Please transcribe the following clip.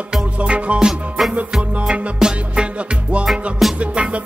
Pound some corn. When me turn on my pipe, then the water goes it on me.